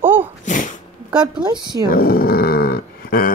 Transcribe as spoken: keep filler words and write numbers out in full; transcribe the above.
Oh, God bless you.